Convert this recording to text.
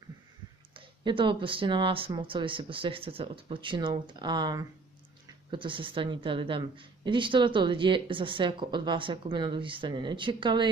Je toho prostě na vás moc a vy si prostě chcete odpočinout a proto se straníte lidem. I když tohleto lidi zase jako od vás jakoby na druhé straně nečekali.